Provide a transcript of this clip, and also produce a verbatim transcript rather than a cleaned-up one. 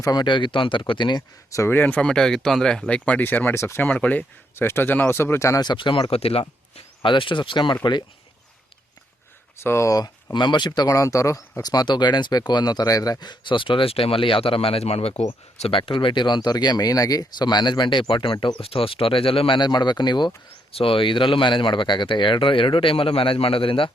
Informative ಆಗಿತ್ತು ಅಂತ ಅನ್ಕೋತೀನಿ. So video informative ಆಗಿತ್ತು ಅಂದರೆ ಲೈಕ್ ಮಾಡಿ, ಶೇರ್ ಮಾಡಿ, ಸಬ್ಸ್ಕ್ರೈಬ್ ಮಾಡ್ಕೊಳ್ಳಿ. ಸೊ ಎಷ್ಟೋ ಜನ ಹೊಸಬ್ರು ಚಾನಲ್ ಸಬ್ಸ್ಕ್ರೈಬ್ ಮಾಡ್ಕೋತಿಲ್ಲ, ಆದಷ್ಟು ಸಬ್ಸ್ಕ್ರೈಬ್ ಮಾಡ್ಕೊಳ್ಳಿ. ಸೊ ಮೆಂಬರ್ಶಿಪ್ ತೊಗೊಳ್ಳೋಂಥವ್ರು ಅಕಸ್ಮಾತು ಗೈಡೆನ್ಸ್ ಬೇಕು ಅನ್ನೋ ಥರ ಇದ್ದರೆ, ಸೊ ಸ್ಟೋರೇಜ್ ಟೈಮಲ್ಲಿ ಯಾವ ಥರ ಮ್ಯಾನೇಜ್ ಮಾಡಬೇಕು, so bacterial byte ಇರುವಂಥವ್ರಿಗೆ ಮೇಯ್ನಾಗಿ ಸೊ ಮ್ಯಾನೇಜ್ಮೆಂಟೇ ಇಂಪಾರ್ಟೆಂಟು. ಸೊ ಸ್ಟೋರೇಜಲ್ಲೂ ಮ್ಯಾನೇಜ್ ಮಾಡಬೇಕು ನೀವು, ಸೊ ಇದರಲ್ಲೂ ಮ್ಯಾನೇಜ್ ಮಾಡಬೇಕಾಗುತ್ತೆ. ಎರಡು ಎರಡು ಟೈಮಲ್ಲೂ ಮ್ಯಾನೇಜ್ ಮಾಡೋದ್ರಿಂದ.